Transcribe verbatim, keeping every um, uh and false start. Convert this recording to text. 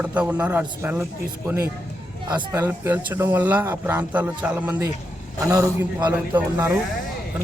పడుతూ ఉన్నారు. ఆ స్మెల్ తీసుకొని ఆ స్మెల్ పీల్చడం వల్ల ఆ ప్రాంతాల్లో చాలామంది అనారోగ్యం పాలవుతూ ఉన్నారు.